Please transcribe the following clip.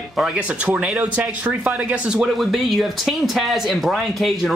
Or I guess a tornado tag street fight, I guess is what it would be. You have Team Taz and Brian Cage and